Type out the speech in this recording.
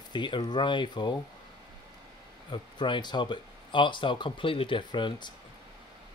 The arrival of Brian Talbot. Art style completely different.